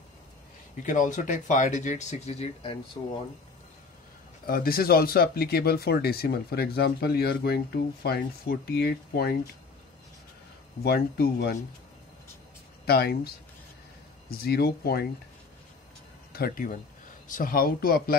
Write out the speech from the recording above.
You can also take 5 digit, 6 digit and so on. This is also applicable for decimal. For example, you are going to find 48.121 times 0.31. So how to apply